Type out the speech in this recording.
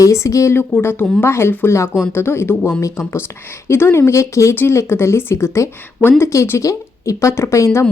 ಬೇಸಿಗೆಯಲ್ಲೂ ಕೂಡ ತುಂಬ ಹೆಲ್ಪ್ಫುಲ್ ಆಗುವಂಥದ್ದು ಇದು ವರ್ಮಿ ಕಂಪೋಸ್ಟ್. ಇದು ನಿಮಗೆ ಕೆಜಿ ಲೆಕ್ಕದಲ್ಲಿ ಸಿಗುತ್ತೆ. 1 ಕೆಜಿಗೆ 20 ರೂಪಾಯಿಂದ.